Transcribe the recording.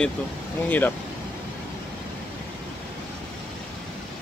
Ito. Ang hirap.